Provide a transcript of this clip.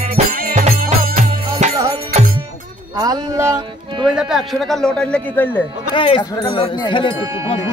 আল্লাহ, তুমি যেটা 100 টাকার লোট আনলে কি করলে? 100 টাকার লোট নিয়ে।